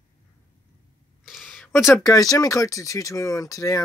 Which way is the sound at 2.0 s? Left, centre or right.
Left.